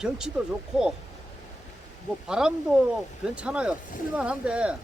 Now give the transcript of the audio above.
경치도 좋고 뭐 바람도 괜찮아요. 쓸만한데.